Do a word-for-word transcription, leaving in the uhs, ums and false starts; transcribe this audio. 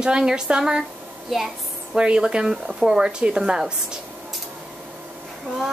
Enjoying your summer? Yes. What are you looking forward to the most?